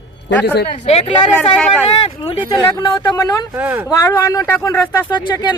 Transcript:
कोणते साहेब? एकलारे साहेबांनी मुलीचं लग्न होतं म्हणून वाळू आणून टाकून रस्ता स्वच्छ केला.